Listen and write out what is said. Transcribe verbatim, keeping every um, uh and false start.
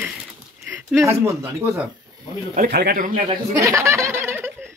आज म धनी को छ? अलिक खाली काटेर पनि ल्याएर।